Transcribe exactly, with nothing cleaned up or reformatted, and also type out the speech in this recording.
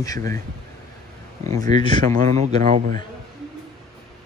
Velho. Um verde chamando no grau, velho.